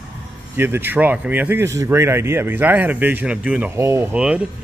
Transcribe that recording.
Give the truck. I mean, I think this is a great idea because I had a vision of doing the whole hood.